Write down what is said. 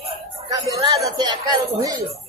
Cabelada tem a cara do Rio.